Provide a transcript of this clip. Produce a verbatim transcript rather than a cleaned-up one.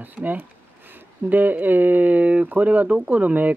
すね。で、えー、これはどこのメー